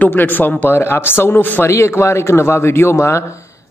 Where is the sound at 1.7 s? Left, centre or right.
Left.